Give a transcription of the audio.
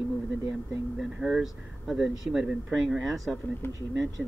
Moving the damn thing than hers, other than she might have been praying her ass off, and I think she mentioned.